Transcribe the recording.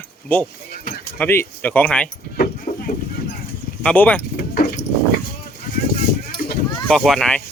โบ มาพี่เจ้าของหาย มาโบมา พ่อควานหาย